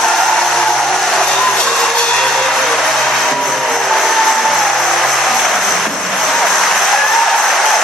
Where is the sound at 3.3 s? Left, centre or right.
Centre.